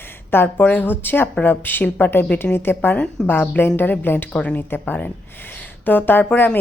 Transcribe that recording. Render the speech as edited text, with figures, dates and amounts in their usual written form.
তারপরে হচ্ছে আপনারা শিলপাটায় বেটে নিতে পারেন বা ব্লেন্ডারে ব্লেন্ড করে নিতে পারেন। তো তারপরে আমি